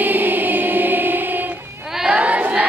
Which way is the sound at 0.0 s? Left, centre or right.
Right.